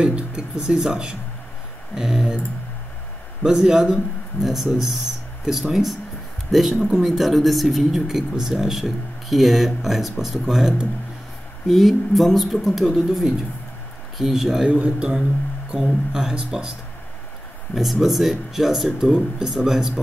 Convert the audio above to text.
O que que vocês acham? Baseado nessas questões, deixa no comentário desse vídeo o que que você acha que é a resposta correta e vamos para o conteúdo do vídeo, que já eu retorno com a resposta. Mas se você já acertou, já sabe a resposta.